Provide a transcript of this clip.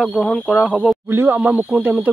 গ্ৰহণ কৰা হ'ব বুলিও আমাৰ মুখ্যমন্ত্ৰী হিমন্ত।